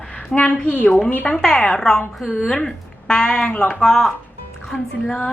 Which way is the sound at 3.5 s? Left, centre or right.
Left.